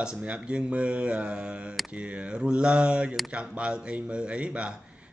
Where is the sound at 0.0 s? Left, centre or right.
Centre.